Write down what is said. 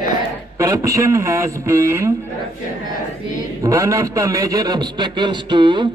Corruption has been one of the major obstacles to.